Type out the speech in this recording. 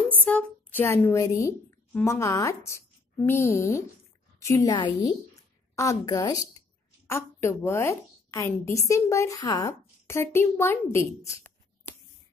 Months of January, March, May, July, August, October and December have 31 days.